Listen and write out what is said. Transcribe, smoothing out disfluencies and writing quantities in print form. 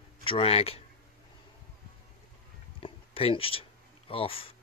Drag, pinched, off.